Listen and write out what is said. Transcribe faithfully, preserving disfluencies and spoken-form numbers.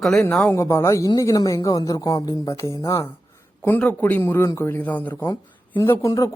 மக்களே, நான் உங்கள் பாலா. இன்றைக்கி நம்ம எங்கே வந்திருக்கோம் அப்படின்னு பார்த்தீங்கன்னா, குன்றக்குடி முருகன் கோவிலுக்கு தான் வந்திருக்கோம். இந்த குன்ற.